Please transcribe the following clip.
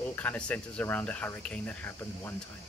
All kind of centers around a hurricane that happened one time.